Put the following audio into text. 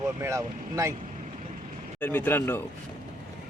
मिळावं नाही. तर मित्रांनो.